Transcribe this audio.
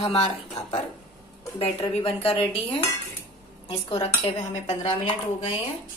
हमारा यहाँ पर बैटर भी बनकर रेडी है। इसको रखे हुए हमें 15 मिनट हो गए हैं।